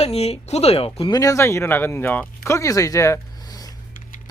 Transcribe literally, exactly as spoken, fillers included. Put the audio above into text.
이 굳어요. 굳는 현상이 일어나거든요. 거기서 이제.